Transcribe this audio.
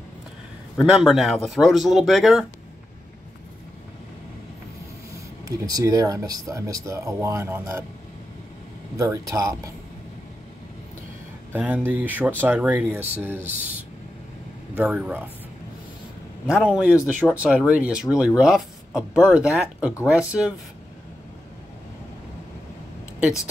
Remember now, the throat is a little bigger. You can see there I missed a line on that very top. And the short side radius is very rough. Not only is the short side radius really rough, a burr that aggressive, it's